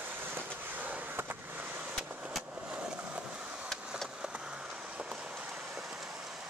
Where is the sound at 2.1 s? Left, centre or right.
Right.